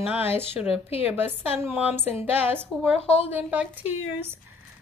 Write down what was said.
Eyes should appear, but sad moms and dads who were holding back tears.